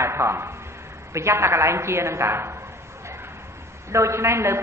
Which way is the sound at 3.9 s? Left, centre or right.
Right.